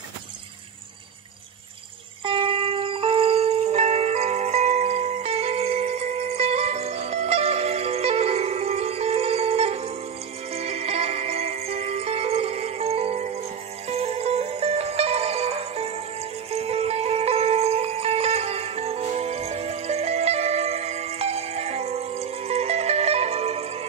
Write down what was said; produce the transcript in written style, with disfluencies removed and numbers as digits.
(no speech)